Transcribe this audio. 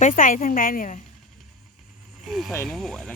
ไปใส่ทางใดนี่นะ ใส่ในหัวแล้ว